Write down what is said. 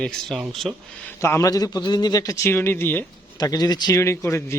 Extra অংশ। তো আমরা যদি প্রতিদিন যদি একটা চিরুনি দিয়ে তাকে যদি চিরুনি করে দিই।